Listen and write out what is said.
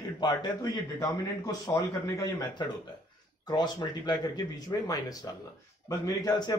Part है। तो ये डिटर्मिनेंट को सॉल्व करने का ये मेथड होता है, क्रॉस मल्टीप्लाई करके बीच में माइनस डालना। बस मेरे ख्याल से।